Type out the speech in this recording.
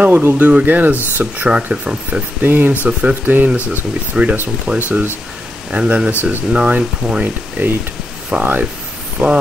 Now what we'll do again is subtract it from 15. So 15, this is going to be 3 decimal places, and then this is 9.855.